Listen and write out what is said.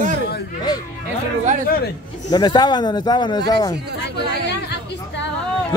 En sus lugares. ¿Dónde estaban? ¿Dónde estaban? ¿Dónde estaban? Aquí estaban.